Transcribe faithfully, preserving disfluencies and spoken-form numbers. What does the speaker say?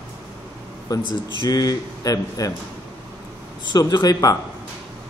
分之 G M M，所以我们就可以把。